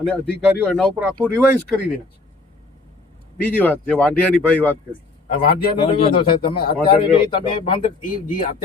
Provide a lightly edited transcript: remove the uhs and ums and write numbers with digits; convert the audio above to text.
અને અધિકારીઓ એના ઉપર આખું રિવાઇઝ કરી રહ્યા છે. બીજી વાત, જે વાંઢિયાની ભાઈ વાત કરી. વાંઢિયાને રહેવા દો સાહેબ, તમે અત્યારે બી તમે બંધ ઈ જે.